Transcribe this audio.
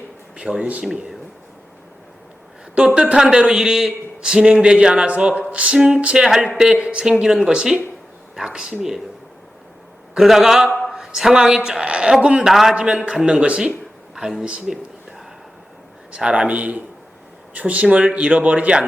변심이에요. 또 뜻한 대로 일이 진행되지 않아서 침체할 때 생기는 것이 낙심이에요. 그러다가 상황이 조금 나아지면 갖는 것이 안심입니다. 사람이 초심을 잃어버리지 않는